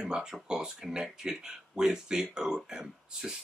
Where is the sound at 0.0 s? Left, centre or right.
Centre.